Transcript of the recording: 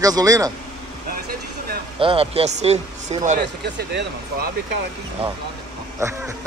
Gasolina? Não, esse é diesel mesmo. É porque é C, C não era. Isso aqui é segredo, mano. Só abre, cara, aqui. Ah.